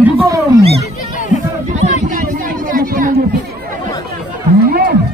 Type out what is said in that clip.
Jugoromu.